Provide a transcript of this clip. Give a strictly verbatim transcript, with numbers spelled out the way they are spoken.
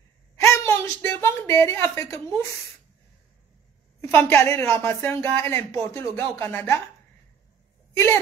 Elle mange devant, derrière, a fait que mouf. Une femme qui allait ramasser un gars, elle a importé le gars au Canada. Il est